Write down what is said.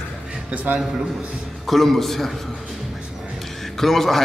Das war in Columbus. Columbus, ja. Columbus, Ohio.